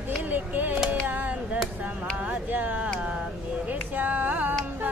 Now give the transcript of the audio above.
दिल के अंदर समा जा मेरे श्याम।